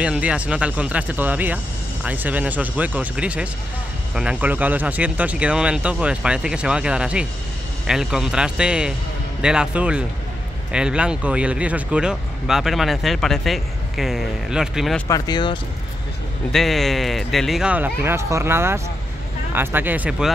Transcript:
Hoy en día se nota el contraste todavía, ahí se ven esos huecos grises donde han colocado los asientos y que de momento pues parece que se va a quedar así. El contraste del azul, el blanco y el gris oscuro va a permanecer, parece que los primeros partidos de liga o las primeras jornadas hasta que se pueda.